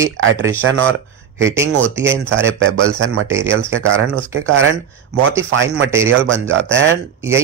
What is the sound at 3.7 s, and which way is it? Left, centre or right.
Speech, right.